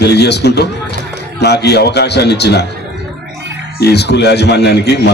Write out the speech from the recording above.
తెలియజేసుకుంటూ నాకు ఈ అవకాశాన్ని ఇచ్చిన ఈ స్కూల్ యాజమాన్యానికి.